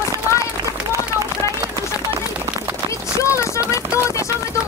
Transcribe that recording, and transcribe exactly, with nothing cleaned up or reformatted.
Посилаємо тепло на Україну, щоб вони відчули, що ми тут і що ми.